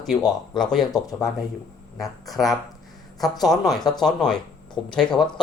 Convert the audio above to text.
skill ออกเราก็ยังตบชาวบ้านได้อยู่นะครับซับซ้อนหน่อยซับซ้อนหน่อย ผมใช้คำว่า